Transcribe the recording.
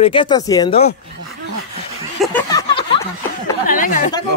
¿Y qué está haciendo?